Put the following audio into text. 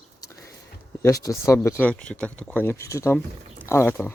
Jeszcze sobie to tak dokładnie przeczytam, ale to.